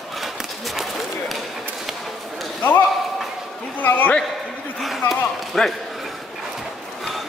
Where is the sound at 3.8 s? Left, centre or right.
Left.